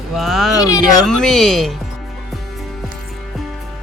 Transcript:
Wow, yummy.